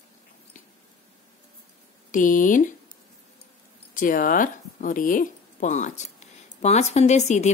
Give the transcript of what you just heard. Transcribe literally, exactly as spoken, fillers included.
तीन, चार और ये पांच, पांच फंदे सीधे।